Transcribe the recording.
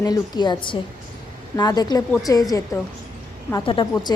লুকিয়ে আছে, না দেখলে পচে যেত, মাথাটা পচে।